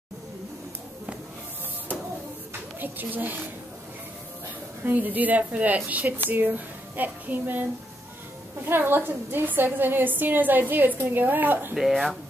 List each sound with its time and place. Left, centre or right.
2.8 s speech: right
4.8 s a woman's voice: right
8.6 s a woman's voice: right
11.7 s speech: centre